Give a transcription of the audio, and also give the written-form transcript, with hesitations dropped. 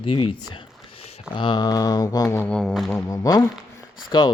Дивіться. Вам, вам, вам, вам, вам, вам, вам. Скаут.